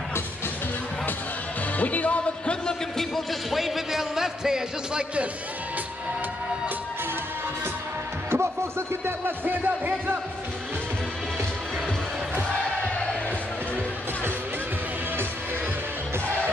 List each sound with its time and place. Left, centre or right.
1.8 s music: left
3.0 s speech: centre
8.3 s speech: right